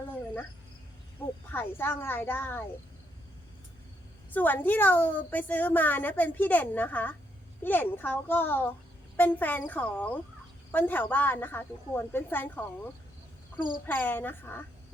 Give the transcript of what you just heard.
เลยนะ ปลูกไผ่สร้างรายได้ ส่วนที่เราไปซื้อมานะเป็นพี่เด่นนะคะ พี่เด่นเขาก็เป็นแฟนของคนแถวบ้านนะคะ ทุกคนเป็นแฟนของ ครูแพรนะคะ